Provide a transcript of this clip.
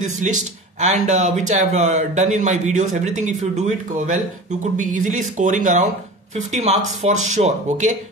This list and which I have done in my videos, everything, if you do it well, you could be easily scoring around 50 marks for sure. Okay.